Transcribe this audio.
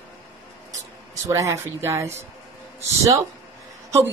That's what I have for you guys. So, hope you